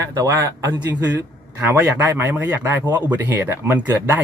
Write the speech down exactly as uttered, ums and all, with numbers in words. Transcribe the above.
แต่ว่าเอาจริงๆ คือถามว่าอยากได้ไหมมันก็อยากได้เพราะว่าอุบัติเหตุอ่ะมันเกิดได้